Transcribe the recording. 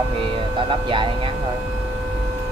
Thì ta lắp dài hay ngắn thôi.